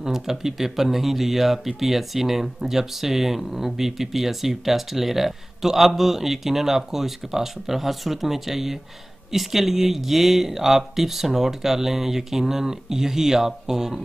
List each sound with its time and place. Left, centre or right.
0.0 s speech: centre